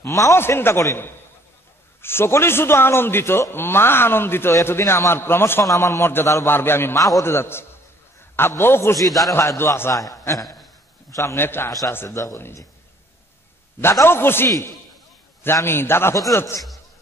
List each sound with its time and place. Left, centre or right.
0.0 s a man's voice: left
0.4 s a man's voice: left
2.0 s a man's voice: left
9.0 s a man's voice: centre
9.3 s a man's voice: left
11.3 s a man's voice: left
14.0 s a man's voice: left